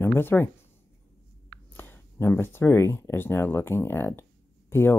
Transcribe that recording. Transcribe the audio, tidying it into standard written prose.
Number 3. Number 3 is now looking at PO.